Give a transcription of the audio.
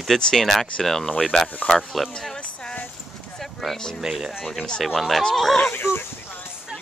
We did see an accident on the way back. A car flipped. That was sad. But we made it. We're going to say one last prayer.